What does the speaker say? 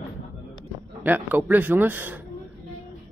Ja, Koop Plus jongens.